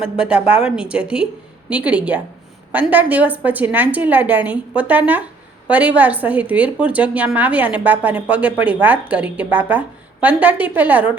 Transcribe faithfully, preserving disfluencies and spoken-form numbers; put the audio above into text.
બધા બાવળ નીચેથી નીકળી ગયા. પંદર દિવસ પછી નાનજી લાડાણી પોતાના પરિવાર સહિત વીરપુર જગ્યામાં આવ્યા અને બાપાને પગે પડી વાત કરી કે બાપા, પંદર દી પહેલાં રોટલા.